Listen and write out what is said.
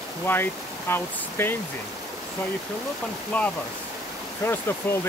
Quite outstanding. So if you look on flowers, first of all,